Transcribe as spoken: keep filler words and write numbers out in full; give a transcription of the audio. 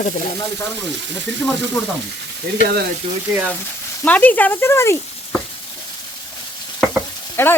എന്നാലും സാറും കൂടെ മതി. പിന്നെ തിരിച്ചു മറിച്ച് വിട്ട് കൊടുത്താൽ മതി. എനിക്കതല്ല ചോദിച്ചാ. മതി, ചതച്ചത് മതി. എടാ.